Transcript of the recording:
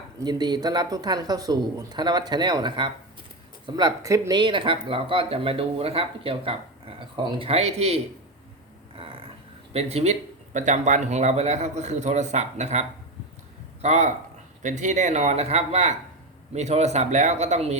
ยินดีต้อนรับทุกท่านเข้าสู่ธนวัฒน์ Channel นะครับ สำหรับคลิปนี้นะครับ เราก็จะมาดูนะครับเกี่ยวกับของใช้ที่ เป็นชีวิตประจำวันของเราไปแล้วครับก็คือโทรศัพท์นะครับ ก็เป็นที่แน่นอนนะครับว่า มีโทรศัพท์แล้วก็ต้องมี